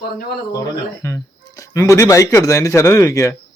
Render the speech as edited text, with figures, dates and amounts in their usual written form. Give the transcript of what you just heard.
കുറഞ്ഞ പോലെ തോന്നുന്നല്ലേ? പുതിയ ബൈക്ക് എടുത്തു, അതിന്റെ ചെലവ് ചോദിക്കാ.